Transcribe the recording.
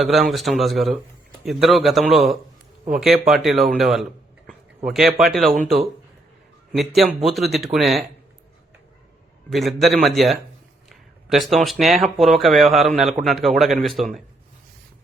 రఘురామకృష్ణంరాజు గారు ఇద్దరూ గతంలో ఒకే పార్టీలో ఉండేవాళ్ళు. ఒకే పార్టీలో ఉంటూ నిత్యం బూతులు తిట్టుకునే వీళ్ళిద్దరి మధ్య ప్రస్తుతం స్నేహపూర్వక వ్యవహారం నెలకొన్నట్టుగా కూడా కనిపిస్తుంది.